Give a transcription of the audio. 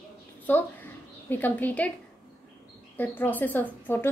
So we completed the process of